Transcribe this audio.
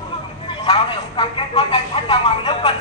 Sau này ông cam kết có danh sách đàng hoàng, nếu cần.